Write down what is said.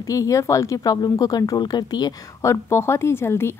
है, hair fall की problem को कंट्रोल करती है और बहुत ही जल्दी।